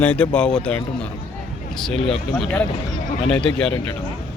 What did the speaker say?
అయితే బాగోతాయి అంటున్నారు. సేల్ కాకుండా మాట్లాడుతున్నారు. పని అయితే గ్యారెంటెడ్.